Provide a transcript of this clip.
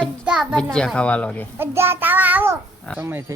ભજીયા ખાવા લાગે. બધા તાવા આવો. સમય થઈ.